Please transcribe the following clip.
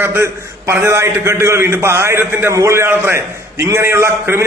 പറഞ്ഞതായിട്ട് കേട്ടുകൾ വീണ്ടും ഇപ്പൊ 1000-ന്റെ മുകളിലാണത്രേ. ഇങ്ങനെയുള്ള ക്രിമിനൽ.